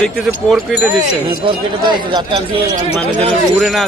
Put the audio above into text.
দেখতে যে পোর কেটে দিচ্ছে, মানে যেন উড়ে না।